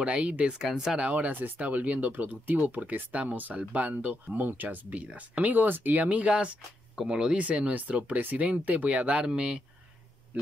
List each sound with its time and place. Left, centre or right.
0.0 s speech: right
0.6 s speech: centre
1.1 s speech: right; by 7.4 s centre
7.4 s speech: right